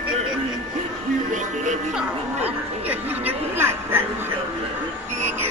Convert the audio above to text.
Aw, guess you didn't like that joke. Seeing